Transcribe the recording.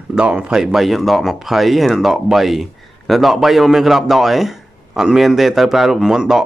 ដក23 យើងដក20ហើយនឹងដក3 แล้วដក3យើងមានក្របដកទេ? អត់មានទេ ទៅប្រើរូបមន្តដក។